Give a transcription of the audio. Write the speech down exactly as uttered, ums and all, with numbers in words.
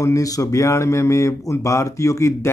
उन्नीस सौ बयानवे में उन भारतीयों की।